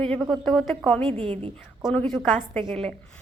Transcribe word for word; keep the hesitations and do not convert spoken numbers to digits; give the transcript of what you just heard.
হয়ে যাবে করতে করতে কমই দিয়ে দিই কোনো কিছু কাচতে গেলে।